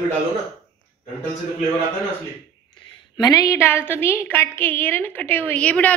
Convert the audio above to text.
डालो ना, डंठल से तो फ्लेवर आता है ना असली। मैंने ये डाल तो दी काट के, ये रहे ना कटे हुए, ये भी डाल।